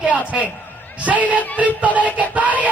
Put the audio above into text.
আছে, সেই নেতৃত্বদেরকে তাড়িয়ে।